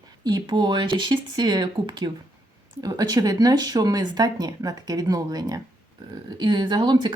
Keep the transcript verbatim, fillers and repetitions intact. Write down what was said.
І по шість кубків очевидно, що ми здатні на таке відновлення. І загалом цікаво.